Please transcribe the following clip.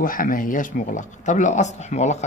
ما هياش مغلقة. طب لو أسطح مغلقة.